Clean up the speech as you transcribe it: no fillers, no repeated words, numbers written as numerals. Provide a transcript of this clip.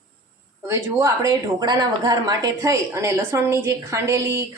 હવે જુઓ, આપણે ઢોકળાના વઘાર માટે થઈ અને લસણની જે ખાંડેલી